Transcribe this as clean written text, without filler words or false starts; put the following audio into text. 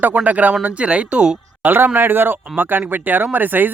కొండ గ్రామం నుంచి రైతు బలరాం నాయుడు గారు అమ్మకానికి పెట్టారు. మరి సైజు.